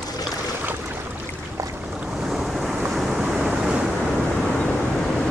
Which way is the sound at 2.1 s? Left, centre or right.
Centre.